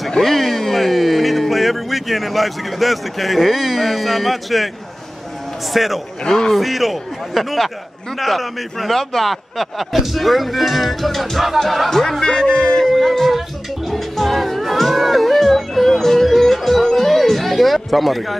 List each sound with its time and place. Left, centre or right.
0.2 s speech: centre
5.7 s a man's voice: centre
6.2 s speech: centre
6.5 s a man's voice: centre
12.3 s speech: left
12.8 s speech: centre
13.8 s music: centre